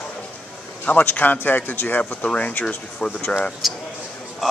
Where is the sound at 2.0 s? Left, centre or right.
Left.